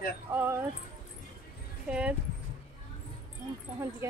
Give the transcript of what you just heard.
और फिर हम पहुंच गए।